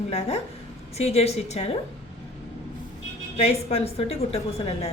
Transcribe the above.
లాగా సీజెడ్స్ ఇచ్చారు. Rice pearls తోటి గుట్టపూసలు అల్లారు.